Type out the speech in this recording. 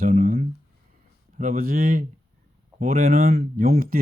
저는 할아버지 올해는 용띠.